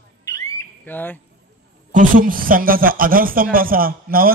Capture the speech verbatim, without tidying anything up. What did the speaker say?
काय? कुसुम संघाचा आधारस्तंभ असा नावा.